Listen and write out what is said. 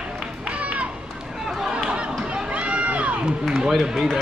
Way to be there.